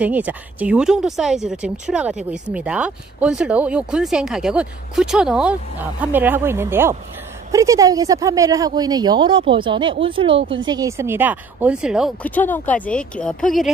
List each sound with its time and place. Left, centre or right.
0.0 s speech: centre